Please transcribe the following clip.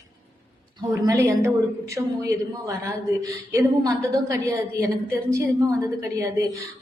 அவர் மேலே எந்த ஒரு குற்றமோ எதுவுமோ வராது, எதுவும் வந்ததும் கிடையாது. எனக்கு தெரிஞ்சு எதுவுமே வந்தது கிடையாது.